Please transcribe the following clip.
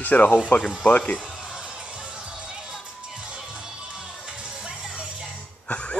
She said a whole fucking bucket.